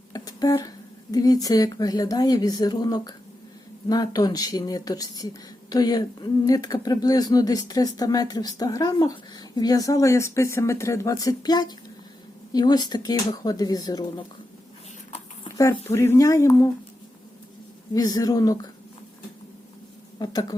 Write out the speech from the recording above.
А тепер дивіться, як виглядає візерунок на тоншій ниточці. То є нитка приблизно десь 300 метрів в 100 грамах, і в'язала я спицями 3,25, і ось такий виходить візерунок. Тепер порівняємо візерунок. Отак.